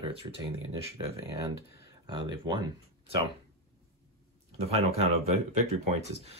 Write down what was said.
Confederates retain the initiative, and they've won. So the final count of victory points is